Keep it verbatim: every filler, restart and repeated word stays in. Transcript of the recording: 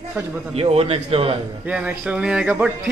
सच बताना। ये और नेक्स्ट लेवल आएगा। ये नेक्स्ट लेवल नहीं आएगा, बट।